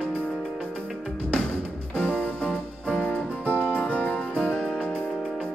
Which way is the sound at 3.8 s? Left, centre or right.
Left.